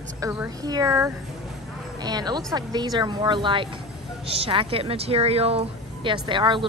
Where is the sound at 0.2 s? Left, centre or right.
Centre.